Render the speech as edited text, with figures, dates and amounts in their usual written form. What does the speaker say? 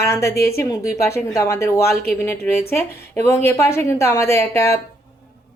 বারান্দা দিয়েছি এবং দুই পাশে কিন্তু আমাদের ওয়াল ক্যাবিনেট রয়েছে এবং এ পাশে কিন্তু আমাদের একটা।